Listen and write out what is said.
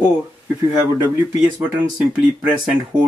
Or if you have a WPS button, simply press and hold.